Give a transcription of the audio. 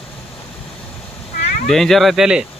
Danger ಐತೆ ಅಲ್ಲಿ.